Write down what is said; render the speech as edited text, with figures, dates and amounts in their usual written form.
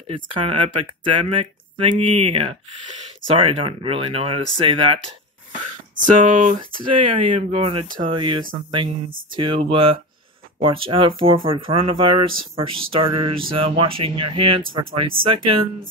It's kind of epidemic thingy. Sorry, I don't really know how to say that. So today I am going to tell you some things to watch out for coronavirus. For starters, washing your hands for 20 seconds.